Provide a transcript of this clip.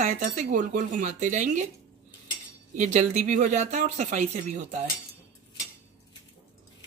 सहायता से गोल गोल घुमाते जाएंगे। ये जल्दी भी हो जाता है और सफाई से भी होता है।